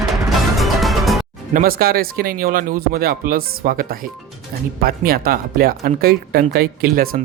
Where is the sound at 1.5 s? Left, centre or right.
Right.